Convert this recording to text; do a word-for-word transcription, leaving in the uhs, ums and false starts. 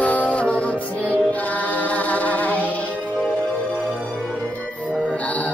Tonight.